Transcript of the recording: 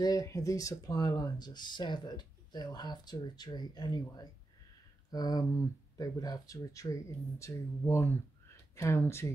If these supply lines are severed, they'll have to retreat anyway. They would have to retreat into one county.